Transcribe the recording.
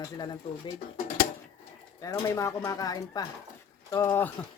Na sila ng tubig. Pero may mga kumakain pa. So,